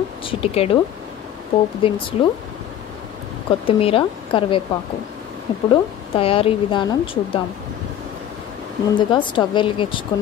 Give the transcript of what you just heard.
చిటికెడు, పోపు దినుసులు, కొత్తిమీర, కరివేపాకు. ఇప్పుడు తయారీ విధానం చూద్దాం. ముందుగా స్టవ్ వెలిగించుకుని.